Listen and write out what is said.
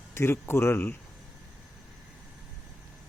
Thirukkural.